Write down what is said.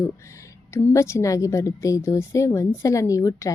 ತುಂಬ ಚೆನ್ನಾಗಿ ಬರುತ್ತೆ ಈ ದೋಸೆ. ಒಂದ್ಸಲ ನೀವು ಟ್ರೈ.